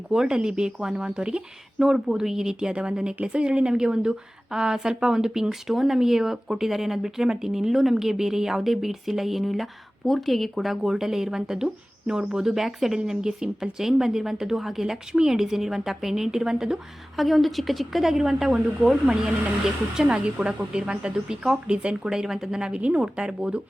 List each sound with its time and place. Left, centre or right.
0.1 s speech: centre
1.8 s speech: centre
17.2 s speech: centre
22.8 s speech: right